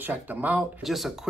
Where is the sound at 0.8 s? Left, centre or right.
Centre.